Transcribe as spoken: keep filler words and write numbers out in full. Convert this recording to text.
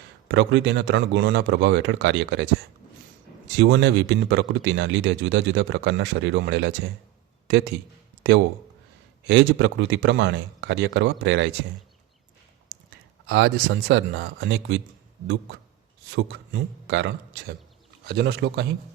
પ્રકૃતિના ત્રણ ગુણોના પ્રભાવ હેઠળ કાર્ય કરે છે. જીવોને વિભિન્ન પ્રકૃતિના લીધે જુદા જુદા પ્રકારના શરીરો મળેલા છે, તેથી તેઓ એ જ પ્રકૃતિ પ્રમાણે કાર્ય કરવા પ્રેરાય છે. આ જ સંસારના અનેકવિધ દુઃખ સુખનું કારણ છે. આજનો શ્લોક અહીં.